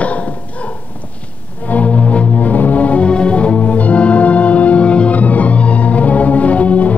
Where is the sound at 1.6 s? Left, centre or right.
Left.